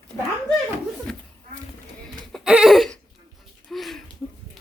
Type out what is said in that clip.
남자애가 무슨.